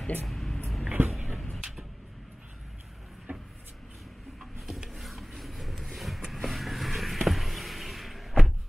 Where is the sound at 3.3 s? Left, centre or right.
Right.